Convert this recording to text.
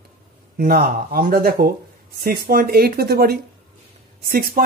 না, আমরা দেখো 6.8 পেতে পারি। 6.